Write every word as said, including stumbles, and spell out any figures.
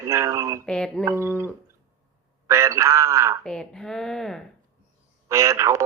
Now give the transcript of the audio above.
หนึ่ง แปดหนึ่ง แปดห้า แปดห้า แปดหก